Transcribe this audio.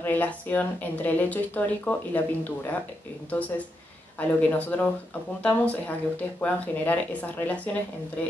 Relación entre el hecho histórico y la pintura. Entonces, a lo que nosotros apuntamos es a que ustedes puedan generar esas relaciones entre